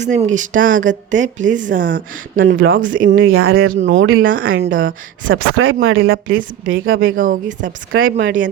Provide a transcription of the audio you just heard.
ನಿಮ್ಗೆ ಇಷ್ಟ ಆಗುತ್ತೆ. ಪ್ಲೀಸ್ ನನ್ನ ವ್ಲಾಗ್ಸ್ ಇನ್ನೂ ಯಾರ್ಯಾರು ನೋಡಿಲ್ಲ ಆ್ಯಂಡ್ ಸಬ್ಸ್ಕ್ರೈಬ್ ಮಾಡಿಲ್ಲ, ಪ್ಲೀಸ್ ಬೇಗ ಬೇಗ ಹೋಗಿ ಸಬ್ಸ್ಕ್ರೈಬ್ ಮಾಡಿ.